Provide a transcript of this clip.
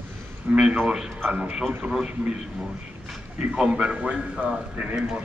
Menos a nosotros mismos, y con vergüenza tenemos.